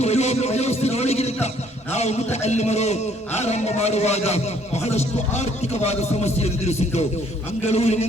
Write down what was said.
ವಯಸ್ಸಿನೊಳಗಿದ್ದ ನಾವು ಮುತಅಲ್ಲಿಮರು ಆರಂಭ ಮಾಡುವಾಗ ಬಹಳಷ್ಟು ಆರ್ಥಿಕವಾದ ಸಮಸ್ಯೆ ಎದುರಿಸಿದ್ದು. ಮಂಗಳೂರಿನಿಂದ.